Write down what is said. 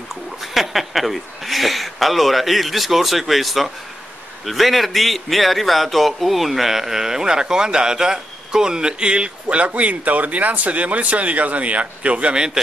In culo, capito? Allora, il discorso è questo. Il venerdì mi è arrivato una raccomandata con la quinta ordinanza di demolizione di casa mia, che ovviamente